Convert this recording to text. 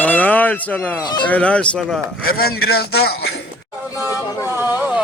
Helal sana, helal sana. Hemen biraz da.